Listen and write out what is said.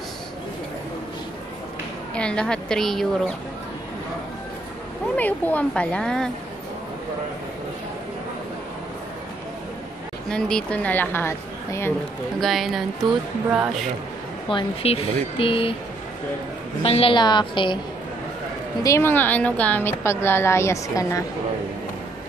Yan, lahat 3 euro. Ay, may upuan pala. Nandito na lahat. Ayan, kagaya ng toothbrush, 150. Panlalaki. Hindi yung mga ano gamit paglalayas ka na.